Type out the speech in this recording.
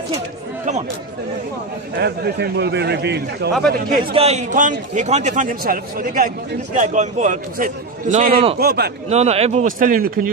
Come on. Everything will be revealed. How about the kids? This guy, he can't defend himself. So this guy got involved to say No. Go back. No. Everyone was telling you, can you